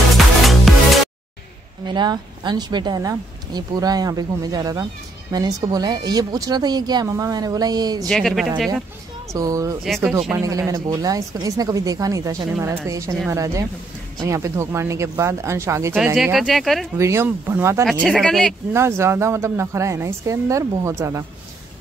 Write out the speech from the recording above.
मेरा अंश बेटा है ना, ये पूरा यहाँ पे घूमे जा रहा था। मैंने इसको बोला है, ये पूछ रहा था ये क्या है मम्मा, मैंने बोला ये जय कर बेटा, जय कर। सो इसको धोख मारने के लिए मैंने बोला इसको, इसने कभी देखा नहीं था शनि महाराज, तो ये शनि महाराज है। और यहाँ पे धोख मारने के बाद अंश आगे चला गया। जय कर। वीडियो बनवाता नहीं है, इतना ज्यादा मतलब नखरा है ना इसके अंदर, बहुत ज्यादा।